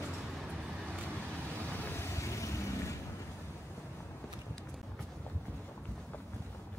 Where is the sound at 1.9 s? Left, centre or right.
Left.